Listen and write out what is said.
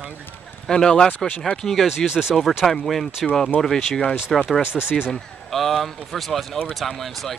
Hungry. And last question, how can you guys use this overtime win to motivate you guys throughout the rest of the season? Well, first of all, it's an overtime win, so like